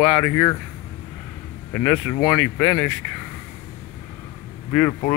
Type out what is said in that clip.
Out of here. And this is one he finished. Beautiful.